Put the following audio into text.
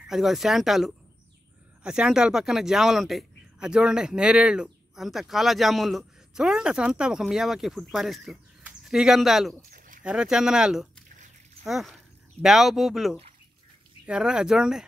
అది శాంటాలు, ఆ శాంటాల పక్కన జామలు ఉంటాయి. అది చూడండి నేరేళ్ళు, అంత కాలా జాముళ్ళు చూడండి. అసలు అంతా ఒక Miyawaki food forest. శ్రీగంధాలు, ఎర్రచందనాలు, బేవబూబులు, ఎర్ర చూడండి.